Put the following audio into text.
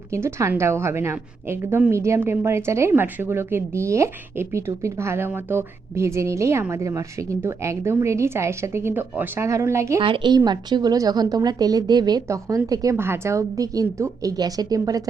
কিন্তু ঠান্ডাও হবে না। একদম মিডিয়াম টেম্পারেচারে মাটরিগুলোকে দিয়ে এপিট ওপিট ভালো মতো ভেজে নিলেই আমাদের মাটরি কিন্তু একদম রেডি। চায়ের সাথে কিন্তু অসাধারণ লাগে। আর এই মাটরিগুলো যখন তোমরা তেলে দেবে তখন থেকে ভাজা অবধি কিন্তু এই গ্যাসের টেম্পারেচার।